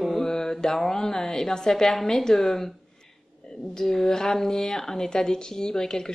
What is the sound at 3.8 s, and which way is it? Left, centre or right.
Speech, centre.